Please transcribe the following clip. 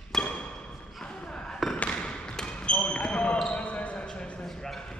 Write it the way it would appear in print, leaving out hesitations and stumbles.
I don't know, I think. Oh, sorry, sorry, sorry, sorry, sorry.